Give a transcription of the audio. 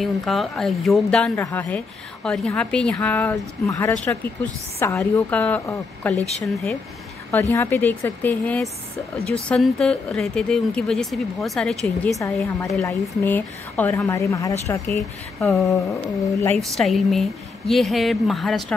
उनका योगदान रहा है। और यहाँ पे यहाँ महाराष्ट्र की कुछ साड़ियों का कलेक्शन है। और यहाँ पे देख सकते हैं जो संत रहते थे उनकी वजह से भी बहुत सारे चेंजेस आए हमारे लाइफ में और हमारे महाराष्ट्र के लाइफस्टाइल में। ये है महाराष्ट्र।